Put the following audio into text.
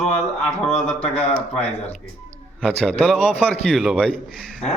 18,000 টাকা প্রাইস আর কি। আচ্ছা, তাহলে অফার কি হলো ভাই? হ্যাঁ।